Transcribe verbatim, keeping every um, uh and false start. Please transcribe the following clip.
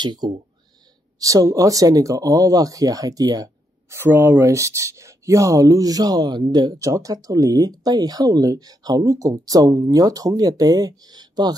Cú xong ở xe này có ó và khía hai tia Flores do lu rõ đỡ cho Catholic tây hậu lự hậu lu cũng trồng nhó thống địa tế và.